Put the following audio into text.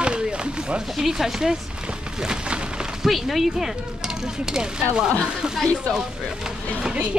What? Can you touch this? Yeah. Wait, no, you can't. Yes, you can. Ella, be so rude. You just